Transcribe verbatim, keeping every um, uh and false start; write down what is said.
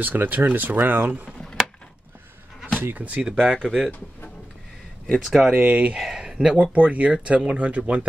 Just gonna turn this around so you can see the back of it. It's got a network port here, ten one hundred one.